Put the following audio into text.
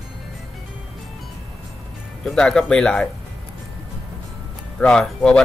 Chúng ta copy lại. Rồi qua bên.